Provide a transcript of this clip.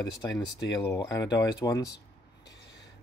Either stainless steel or anodized ones.